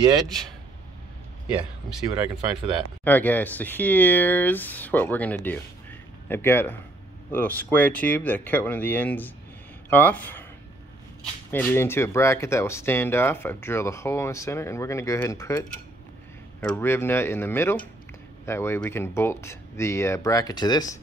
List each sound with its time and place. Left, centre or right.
2.0 s speech: centre
3.0 s speech: centre
11.5 s speech: centre
16.6 s speech: centre